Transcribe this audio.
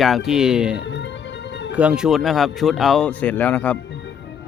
จากที่ เครื่องชูดนะครับ ชูดเอาเสร็จแล้วนะครับ